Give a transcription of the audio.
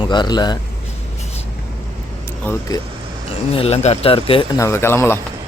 வரல. ஓகே, எல்லாம் கரெக்டாக இருக்குது, நம்ம கிளம்பலாம்.